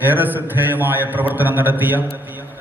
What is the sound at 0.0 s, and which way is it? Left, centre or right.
A man's voice, right.